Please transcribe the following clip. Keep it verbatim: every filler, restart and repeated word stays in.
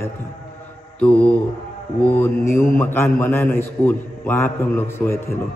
था। तो वो न्यू मकान बना है ना स्कूल, वहाँ पे हम लोग सोए थे लोग।